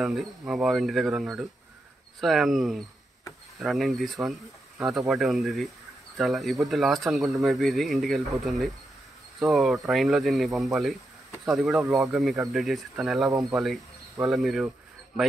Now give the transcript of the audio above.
ఉంది. మా బావ ఇంటి దగ్గర ఉన్నాడు. So I'm running this one, నాతో పాటే ఉంది ఇది. చాలా ఇప్పుడు లాస్ట్ అనుకుంటే మేబీ ఇది ఇంటికి వెళ్ళిపోతుంది. సో ట్రైన్లో దీన్ని పంపాలి. సో అది కూడా వ్లాగ్గా మీకు అప్డేట్ చేసి తను ఎలా పంపాలి, ఒకవేళ మీరు బైక్.